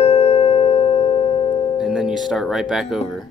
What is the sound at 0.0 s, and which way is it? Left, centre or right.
Music, left.